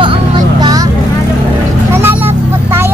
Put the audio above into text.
Ang ganda. Nanalo po tayo.